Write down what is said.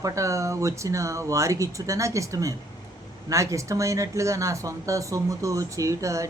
వచ్చిన వారికి ఇచ్చుట నాకు ఇష్టమే. నాకు ఇష్టమైనట్లుగా నా సొంత సొమ్ముతో చేయుట.